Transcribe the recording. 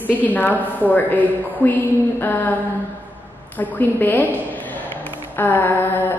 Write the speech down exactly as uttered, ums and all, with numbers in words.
Big enough for a queen, um, a queen bed. Uh,